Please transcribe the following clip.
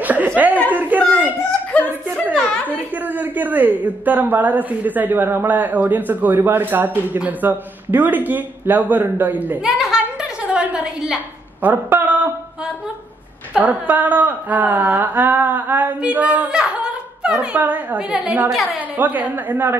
ഏയ് ചിരിക്കരുത്, ചിരിക്കരുത്, ചിരിക്കരുത്, ചിരിക്കരുത്. ഉത്തരം വളരെ സീരിയസ് ആയിട്ട് പറഞ്ഞു. നമ്മളെ ഓഡിയൻസ് ഒക്കെ ഒരുപാട് കാത്തിരിക്കുന്നുണ്ട്. സോ ഡ്യൂഡിക്ക് ലവർ ഉണ്ടോ ഇല്ലേ? ഞാൻ 100% പറയും ഇല്ല. ഉറപ്പാണോ? ഉറപ്പാണോ? ഉറപ്പാണ്. ഓക്കെ, എന്നാ അവിടെ.